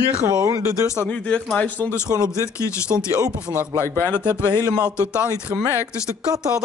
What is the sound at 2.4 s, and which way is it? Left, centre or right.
Speech, left.